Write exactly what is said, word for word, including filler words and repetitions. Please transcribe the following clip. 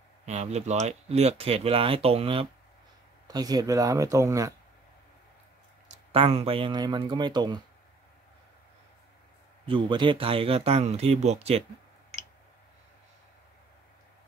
นะครับเรียบร้อยเลือกเขตเวลาให้ตรงนะครับ ถ้าเขตเวลาไม่ตรงเนี่ย ตั้งไปยังไงมันก็ไม่ตรง อยู่ประเทศไทยก็ตั้งที่บวกเจ็ด